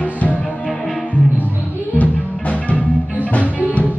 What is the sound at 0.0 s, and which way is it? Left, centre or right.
Music, left.